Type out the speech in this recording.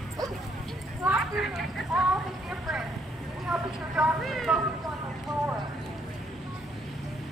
Posture makes all the difference in helping your dog to focus on the lure.